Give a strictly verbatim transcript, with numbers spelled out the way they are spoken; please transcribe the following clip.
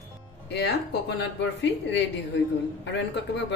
এয়া coconut barfi ready হৈ গ'ল। আৰু এনেকুৱাকৈ।